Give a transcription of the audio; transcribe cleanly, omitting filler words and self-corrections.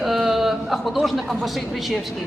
А художником Василь Кричевський.